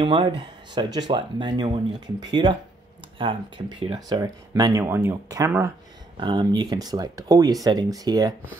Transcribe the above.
Mode, so just like manual on your manual on your camera, you can select all your settings here.